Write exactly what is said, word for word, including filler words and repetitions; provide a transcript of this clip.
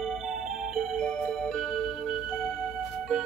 (no speech)